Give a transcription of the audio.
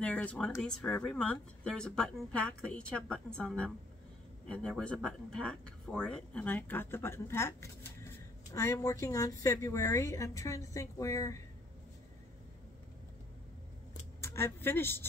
There is one of these for every month. There's a button pack. They each have buttons on them. And there was a button pack for it, and I got the button pack. I am working on February. I'm trying to think where I've finished.